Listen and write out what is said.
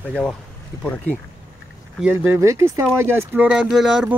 Allá abajo y por aquí. Y el bebé que estaba allá explorando el árbol.